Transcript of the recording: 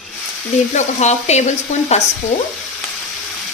దీంట్లో ఒక half table spoon పసుపు.